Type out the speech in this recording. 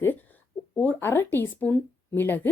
ஒரு அரை டீஸ்பூன் மிளகு.